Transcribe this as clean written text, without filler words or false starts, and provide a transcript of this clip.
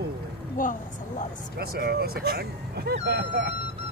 Whoa, that's a lot of That's a bang.